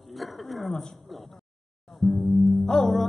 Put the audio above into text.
Thank you very much. All right.